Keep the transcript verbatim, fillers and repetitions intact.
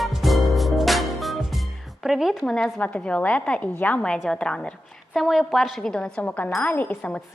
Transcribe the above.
Привіт, мене звати Віолета і я медіатренер. Це моє перше відео на цьому каналі, і саме.